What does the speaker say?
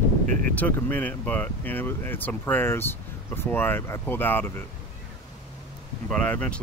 It took a minute, but and some prayers before I pulled out of it. But I eventually